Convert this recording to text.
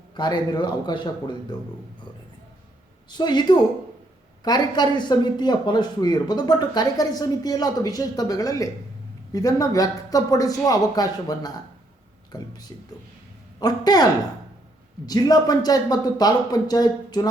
ಕಾರ್ಯನಿರ್ವಹ ಅವಕಾಶ ಕೊಡದಿದ್ದವರು ಅವರೇ. ಸೊ ಇದು ಕಾರ್ಯಕಾರಿ ಸಮಿತಿಯ ಫಲಶ್ರುತಿ ಇರ್ಬೋದು. ಬಟ್ ಕಾರ್ಯಕಾರಿ ಸಮಿತಿಯಲ್ಲ ಅಥವಾ ವಿಶೇಷ ಸಭೆಗಳಲ್ಲಿ ಇದನ್ನು ವ್ಯಕ್ತಪಡಿಸುವ ಅವಕಾಶವನ್ನು ಕಲ್ಪಿಸಿದ್ದು. ಅಷ್ಟೇ ಅಲ್ಲ, ಜಿಲ್ಲಾ ಪಂಚಾಯತ್ ಮತ್ತು ತಾಲೂಕ್ ಪಂಚಾಯತ್ ಚುನಾವಣೆ.